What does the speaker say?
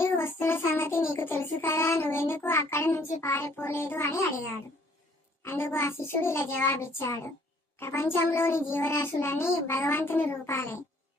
వస్తున్న సంగతి నీకు తెలుసు కదా, నువ్వెందుకు అక్కడి నుంచి పారిపోలేదు అని అడిగాడు. అందుకు ఆ శిష్యుడు ఇలా జవాబిచ్చాడు. ప్రపంచంలోని జీవరాశులన్నీ భగవంతుని రూపాలే.